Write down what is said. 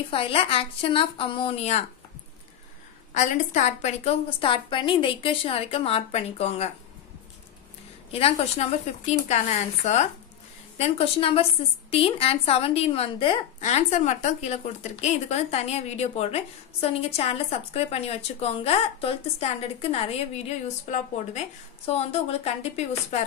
5ல action of ammonia அதுலேருந்து start பண்ணிக்கோங்க. Start பண்ணி இந்த இக்குவேஷன் வரைக்கும் மார்க் பண்ணிக்கோங்க. இதான் question number 15க்கான answer. Then question number 16 and 17 வந்து ஆன்சர் மட்டும் கீழே கொடுத்துருக்கேன். இதுக்கு வந்து தனியாக வீடியோ போடுறேன். ஸோ நீங்கள் சேனலை சப்ஸ்கிரைப் பண்ணி வச்சுக்கோங்க. 12th ஸ்டாண்டர்டுக்கு நிறைய வீடியோ யூஸ்ஃபுல்லாக போடுவேன். ஸோ வந்து உங்களுக்கு கண்டிப்பாக யூஸ்ஃபுல்லாக.